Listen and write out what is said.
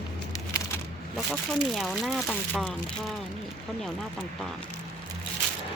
แล้วก็ข้าวเหนียวหน้าต่างๆ ค่ะ นี่ข้าวเหนียวหน้าต่างๆ